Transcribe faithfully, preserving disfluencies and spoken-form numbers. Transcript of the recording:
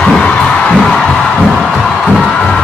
(no speech)